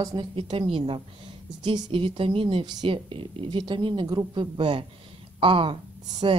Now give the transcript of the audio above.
Разных витаминов. Здесь и витамины, все витамины группы В, А, С.